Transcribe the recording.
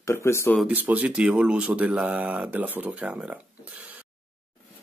Per questo dispositivo l'uso della fotocamera.